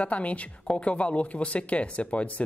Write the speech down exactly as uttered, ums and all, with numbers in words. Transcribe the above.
Exatamente qual que é o valor que você quer. Você pode